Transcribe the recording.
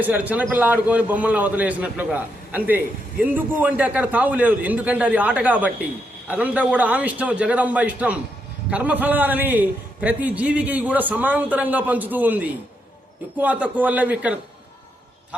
చిన్నపిల్ల ఆడుకొని బొమ్మలను అవతలేసినట్లుగా అంతే. ఎందుకు అంటే అక్కడ తావు లేదు, ఎందుకంటే అది ఆట కాబట్టి. అదంతా కూడా ఆమె ఇష్టం, జగదంబ ఇష్టం. కర్మఫలాలని ప్రతి జీవికి కూడా సమాంతరంగా పంచుతూ ఉంది. ఎక్కువ తక్కువ వల్ల ఇక్కడ.